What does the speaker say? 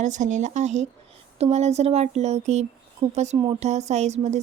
झालेला आहे. तुम्हाला जर वाटलं की खूपच मोठ्या साईजमध्ये.